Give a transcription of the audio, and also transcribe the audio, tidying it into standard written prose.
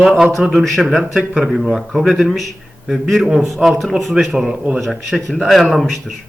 Dolar altına dönüşebilen tek para birimi olarak kabul edilmiş ve 1 ons altın 35 dolar olacak şekilde ayarlanmıştır.